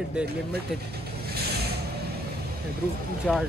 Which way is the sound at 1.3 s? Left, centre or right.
Right.